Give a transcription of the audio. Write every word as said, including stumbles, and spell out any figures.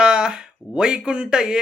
Vaikuntha.